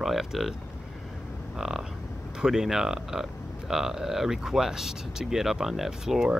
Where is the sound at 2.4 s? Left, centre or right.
Centre.